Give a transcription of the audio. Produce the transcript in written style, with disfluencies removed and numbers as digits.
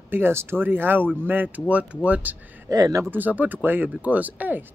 Piga story how we met, what, na tusupport kwa hiyo because.